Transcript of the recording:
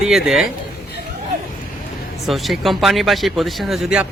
দিয়ে দেয়, সো সেই কোম্পানি বা সেই প্রতিষ্ঠানে যদি।